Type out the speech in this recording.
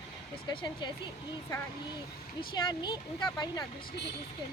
Discussion చేసి ఈ విషయాన్ని ఇంకా పైన దృష్టికి తీసుకెళ్ళి.